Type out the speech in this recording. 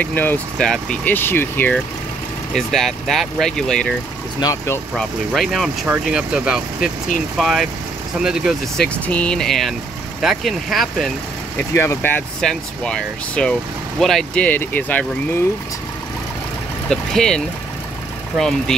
Diagnosed that the issue here is that that regulator is not built properly. Right now I'm charging up to about 15.5, sometimes it goes to 16, and that can happen if you have a bad sense wire. So what I did is I removed the pin from the